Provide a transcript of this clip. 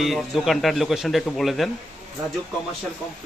দোকানটার লোকেশনটা একটু বলে দেন। রাজউক কমার্শিয়াল।